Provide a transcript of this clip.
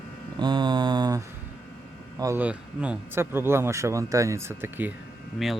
Але, ну, це проблема ще в антені, це такі мелочі.